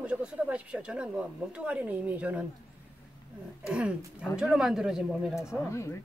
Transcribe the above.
무조건 수도하십시오. 저는 뭐 몸뚱아리는 이미 저는 양철로 만들어진 몸이라서. 아니.